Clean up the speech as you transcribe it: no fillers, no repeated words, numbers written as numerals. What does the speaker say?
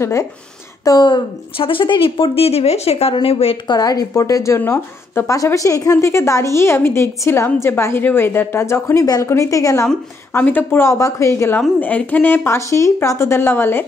আসলে তো সাথে সাথে রিপোর্ট দিয়ে দিবে, সে কারণে ওয়েট করা রিপোর্টের জন্য। তো পাশাপাশি এখান থেকে দাঁড়িয়ে আমি দেখছিলাম যে বাহিরে ওয়েদারটা, যখনই ব্যালকনিতে গেলাম আমি তো পুরো অবাক হয়ে গেলাম। এখানে পাশেই প্রাতো দেল্লা।